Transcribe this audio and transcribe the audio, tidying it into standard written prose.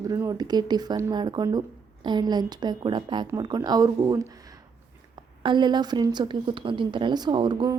ಇಬ್ಬರೂ ಒಟ್ಟಿಗೆ ಟಿಫನ್ ಮಾಡಿಕೊಂಡು and lunch bag ಕೂಡ ಪ್ಯಾಕ್ ಮಾಡ್ಕೊಂಡು, ಅವ್ರಿಗೂ ಅಲ್ಲೆಲ್ಲ ಫ್ರೆಂಡ್ಸ್ ಒಟ್ಟಿಗೆ ಕೂತ್ಕೊಂಡು ತಿಂತಾರಲ್ಲ, ಸೊ ಅವ್ರಿಗೂ.